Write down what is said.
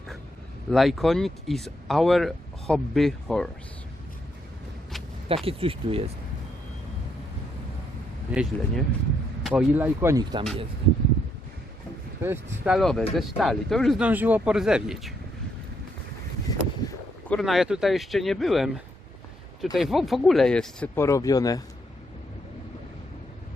Lajkonik is our hobby horse. Takie coś tu jest. Nieźle, nie? O, i lajkonik tam jest. To jest stalowe, ze stali. To już zdążyło porzewieć. Kurna, ja tutaj jeszcze nie byłem. Tutaj w ogóle jest porobione.